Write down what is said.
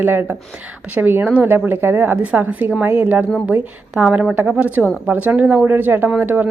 കേട്ടോ. പക്ഷേ വീണൊന്നുമില്ല. പുള്ളിക്കാർ അതിസാഹസികമായി എല്ലായിടത്തും പോയി താമരമുട്ടൊക്കെ പറിച്ചു വന്നു. പറിച്ചുകൊണ്ടിരുന്ന കൂടി ഒരു ചേട്ടൻ വന്നിട്ട് പറഞ്ഞു,